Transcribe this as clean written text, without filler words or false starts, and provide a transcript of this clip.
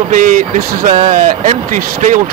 This is a empty steel